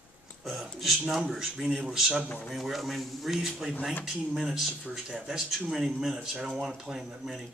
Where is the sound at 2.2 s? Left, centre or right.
Left.